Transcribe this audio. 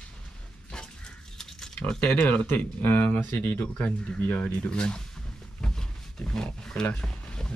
Road ada, road masih dihidupkan, dibiar dihidupkan. Tengok kelas.